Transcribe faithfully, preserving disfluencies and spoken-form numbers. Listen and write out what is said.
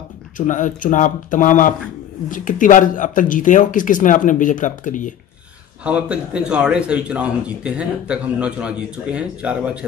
चुना, चुनाव तमाम आप कितनी बार अब तक जीते हैं और किस किस में आपने विजय प्राप्त करी है? हम अब तक जितने चुनाव लड़े सभी चुनाव हम जीते हैं। अब तक हम नौ चुनाव जीत चुके हैं, चार बार।